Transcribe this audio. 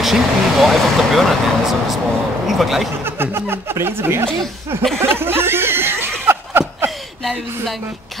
Schinken war einfach der Burner hier, also das war unvergleichlich. Bringen Sie Fernsehen? Nein, wir müssen sagen,